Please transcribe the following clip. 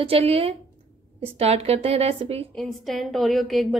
तो चलिए स्टार्ट करते हैं recipe. Instant Oreo cake.